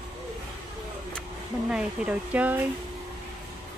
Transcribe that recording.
Bên này thì đồ chơi.